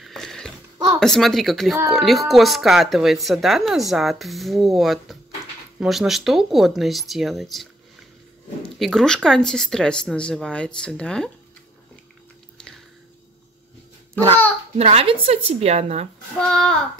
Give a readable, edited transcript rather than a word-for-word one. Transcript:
А смотри, как легко, легко скатывается, да, назад. Вот. Можно что угодно сделать. Игрушка антистресс называется, да? Нравится тебе она? Да.